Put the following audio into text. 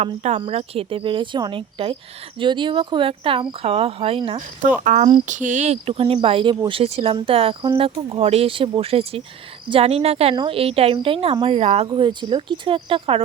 আমটা আমরা খেতে পেরেছি অনেকটাই, যদিও বা খুব একটা আম খাওয়া হয় না। তো আম খেয়ে একটুখানি বাইরে বসেছিলাম, তো এখন দেখো ঘরে এসে বসেছি। জানি না কেন এই টাইমটাই না আমার রাগ হয়েছিল কিছু একটা কারণ।